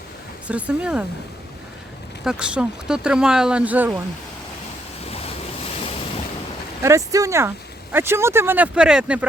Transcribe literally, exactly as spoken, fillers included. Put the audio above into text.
Зрозуміли ви? Так що, хто тримає лонжерон? Растюня, а чому ти мене вперед не